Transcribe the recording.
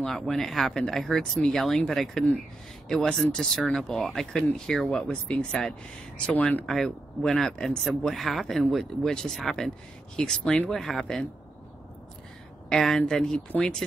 Lot when it happened. I heard some yelling, but I couldn't, it wasn't discernible. I couldn't hear what was being said. So when I went up and said, what happened? What just happened? He explained what happened. And then he pointed